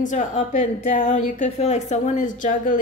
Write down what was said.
Things are up and down. You could feel like someone is juggling.